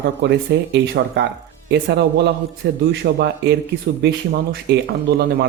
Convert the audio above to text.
আটক করেছে এই সরকার। এছাড়াও বলা হচ্ছে 200 বা এর কিছু বেশি মানুষ এই আন্দোলনে মারা।